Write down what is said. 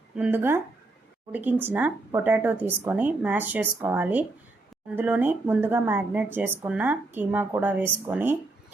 ముందుగా ఉడికించిన పొటాటో తీసుకొని మ్యాష్ చేసుకోవాలి. అందులోనే ముందుగా మ్యాగ్నేట్ చేసుకున్న కీమా కూడా వేసుకొని.